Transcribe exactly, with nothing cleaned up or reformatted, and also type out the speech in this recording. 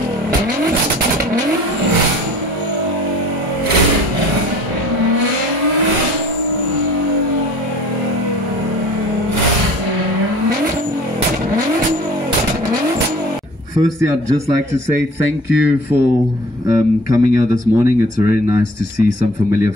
Firstly, I'd just like to say thank you for um, coming here this morning. It's really nice to see some familiar